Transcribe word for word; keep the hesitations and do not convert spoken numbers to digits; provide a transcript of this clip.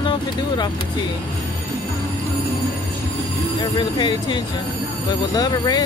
Know if it do it off the T. Never really paid attention. But with Love and Red.